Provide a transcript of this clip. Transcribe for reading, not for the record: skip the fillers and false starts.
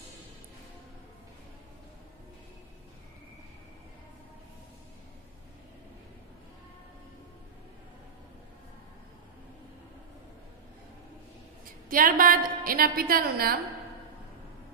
ત્યારબાદ એના પિતાનું નામ.